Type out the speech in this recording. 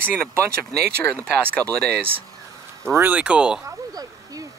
Seen a bunch of nature in the past couple of days. Really cool. That one's like huge.